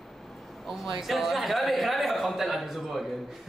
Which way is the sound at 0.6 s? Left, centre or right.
Centre.